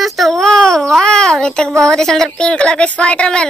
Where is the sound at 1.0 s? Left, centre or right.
Centre.